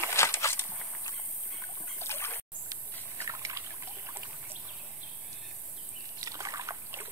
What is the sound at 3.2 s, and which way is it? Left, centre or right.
Trickle, right.